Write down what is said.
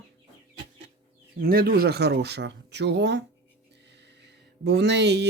Не дуже хороша. Чого? Бо в неї